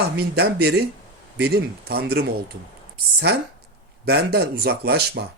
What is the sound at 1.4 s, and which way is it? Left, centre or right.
Speech, right.